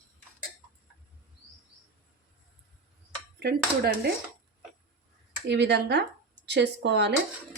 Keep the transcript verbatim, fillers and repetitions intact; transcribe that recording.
Friends చూడండి, ఈ విధంగా చేసుకోవాలి.